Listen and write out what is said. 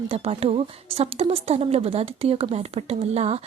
పాటు సప్తమ స్థానంలో బుధాదిత్య యోగం ఏర్పడటం వల్ల